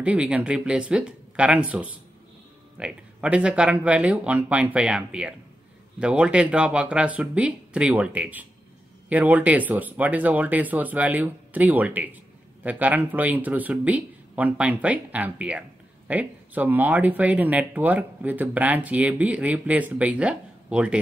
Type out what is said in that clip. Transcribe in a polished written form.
We can replace with current source, right? What is the current value? 1.5 ampere. The voltage drop across should be 3 voltage. Here voltage source. What is the voltage source value? 3 voltage. The current flowing through should be 1.5 ampere, right? So modified network with branch AB replaced by the voltage.